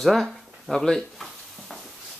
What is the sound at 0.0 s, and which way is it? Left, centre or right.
Speech, centre.